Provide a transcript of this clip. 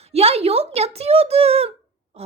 Ya yok, yatıyordum.